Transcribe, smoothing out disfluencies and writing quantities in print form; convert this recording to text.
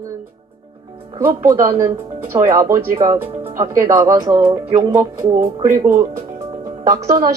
그것보다는 저희 아버지가 밖에 나가서 욕먹고 그리고 낙선하신.